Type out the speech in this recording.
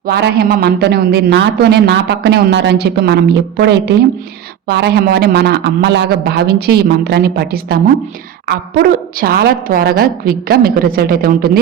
వారాహి అమ్మ మనతోనే ఉంది, నాతోనే, నా పక్కనే ఉన్నారు అని చెప్పి మనం ఎప్పుడైతే వారాహి అమ్మవారిని మన అమ్మలాగా భావించి ఈ మంత్రాన్ని పఠిస్తామో అప్పుడు చాలా త్వరగా క్విక్గా మీకు రిజల్ట్ అయితే ఉంటుంది.